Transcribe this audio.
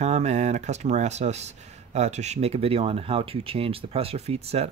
And a customer asked us to make a video on how to change the presser feet set.